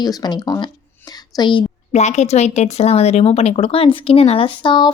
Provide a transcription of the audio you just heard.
Use பண்ணிக்கோங்க. So இது black heads, white heads எல்லாம் வந்து ரிமூவ் பண்ணி கொடுக்கும். அண்ட் ஸ்கின்னை நல்லா சாஃப்ட்.